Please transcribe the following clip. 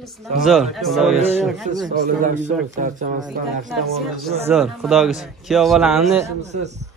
Zo'r, Xudoga shukr. Sog'lik yaxshimi? Charchamasdan yaxshi dam oldingizmi? Zo'r, Xudoga shukr. Kuyov bolamni. Yaxshimisiz?